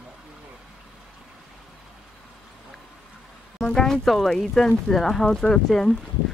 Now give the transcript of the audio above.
我们刚才走了一阵子，然后这间。